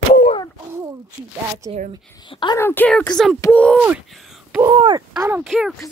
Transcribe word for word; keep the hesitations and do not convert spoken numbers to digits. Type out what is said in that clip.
Bored. Oh, gee, that's hear me. I don't care because I'm bored. Bored. I don't care because.